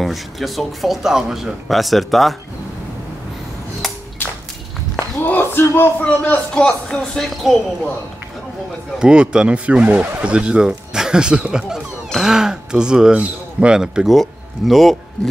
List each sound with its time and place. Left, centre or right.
0.0 s speech: centre
4.2 s a sound: left
5.2 s speech: left
6.5 s speech: centre
9.0 s speech: centre